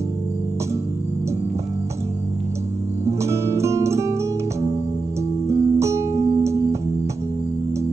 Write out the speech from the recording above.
(no speech)